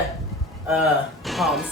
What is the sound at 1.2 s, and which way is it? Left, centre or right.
Speech, centre.